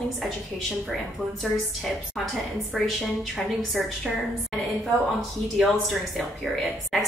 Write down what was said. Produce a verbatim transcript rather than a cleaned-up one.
Things education for influencers, tips, content inspiration, trending search terms, and info on key deals during sale periods. Next